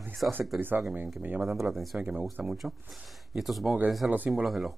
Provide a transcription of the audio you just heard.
Sectorizado que me llama tanto la atención y que me gusta mucho. Y esto supongo que deben ser los símbolos de los